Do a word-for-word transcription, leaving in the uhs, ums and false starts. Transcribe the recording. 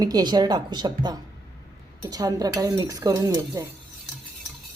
तुम्ही केशर टाकू शकता. हे छान प्रकारे मिक्स करून घ्यायचं आहे.